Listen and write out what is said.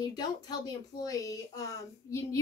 You don't tell the employee, you